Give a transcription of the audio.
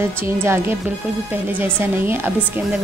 Change आ गया, बिल्कुल भी पहले जैसा नहीं है। अब इसके अंदर।